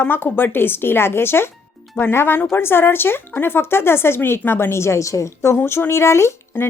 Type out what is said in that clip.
ખૂબ જ ટેસ્ટી લાગે છે. બનાવવાનું પણ સરળ છે અને ફક્ત 10 જ મિનિટમાં બની જાય છે. તો હું છું નિરાલી અને